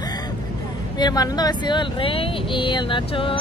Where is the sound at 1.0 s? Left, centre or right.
Centre.